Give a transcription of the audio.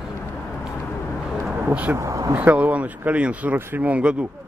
Осип Михаил Иванович Калинин в 1947 году.